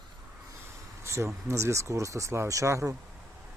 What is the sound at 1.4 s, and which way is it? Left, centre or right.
Speech, right.